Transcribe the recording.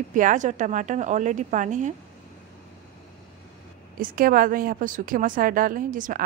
प्याज और टमाटर में ऑलरेडी पानी है। इसके बाद मैं यहाँ पर सूखे मसाले डाल रही हूँ, जिसमें।